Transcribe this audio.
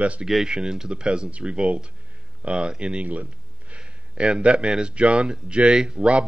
Investigation into the Peasants' Revolt in England. And that man is John J.